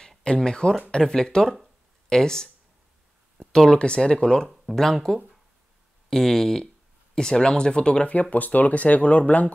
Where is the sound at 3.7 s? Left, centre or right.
Left.